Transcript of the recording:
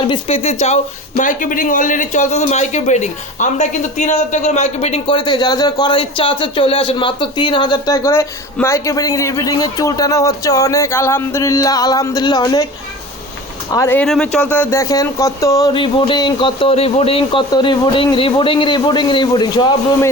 Service পেতে চাও, micro bedding already চলতেছে। মাইক্রো বেডিং আমরা কিন্তু 3000 টাকা করে মাইক্রো বেডিং করে থাকি। যারা যারা করার ইচ্ছা আছে চলে আসেন, মাত্র 3000 টাকা করে micro bedding. Rebreathing এর চুল টানা হচ্ছে অনেক, আলহামদুলিল্লাহ আলহামদুলিল্লাহ অনেক। আর এই রুমে চলতে দেখেন কত রিবুটিং, কত রিবুটিং, কত rebooting, rebooting rebooting rebooting সব রুমে।